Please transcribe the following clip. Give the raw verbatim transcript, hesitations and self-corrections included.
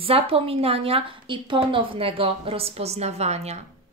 Zapominania i ponownego rozpoznawania.